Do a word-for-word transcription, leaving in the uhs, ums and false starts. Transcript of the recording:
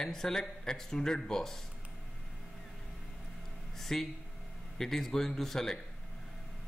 And select extruded boss. See, it is going to select.